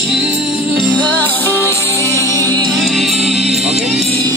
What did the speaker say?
Oke.